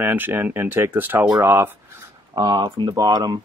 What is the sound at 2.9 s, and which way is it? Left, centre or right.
Speech, right.